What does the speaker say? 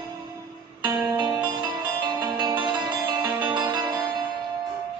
(no speech)